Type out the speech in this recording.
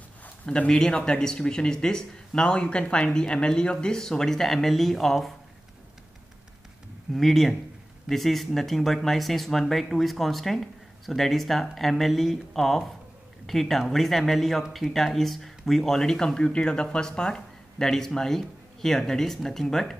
The median of the distribution is this. Now you can find the MLE of this. So what is the MLE of median? This is nothing but my, since 1 by 2 is constant, so that is the MLE of theta. What is the MLE of theta is we already computed of the first part, that is my here, that is nothing but